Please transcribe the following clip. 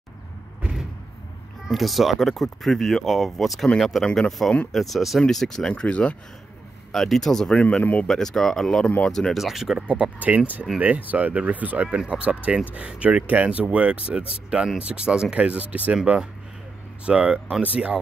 Okay, so I got a quick preview of what's coming up that I'm going to film. It's a 76 Landcruiser. Details are very minimal, but it's got a lot of mods in it. It's actually got a pop-up tent in there, so the roof is open, pops up tent, jerry cans, it works. It's done 6,000 Ks this December. So I want to see how